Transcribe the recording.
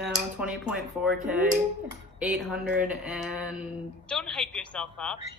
Now 20.4K, 800 and... Don't hype yourself up.